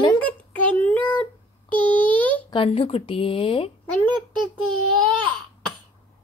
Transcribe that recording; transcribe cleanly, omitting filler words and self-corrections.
கண்ணுட்டி. கண்ணுக்குட்டியே. கண்ணுட்டியே.